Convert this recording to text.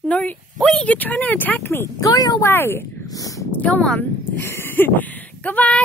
No. Oh, you're trying to attack me. Go away. Go on. Goodbye.